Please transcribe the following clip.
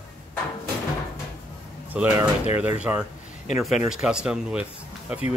So there right there, there's our inner fenders custom with a few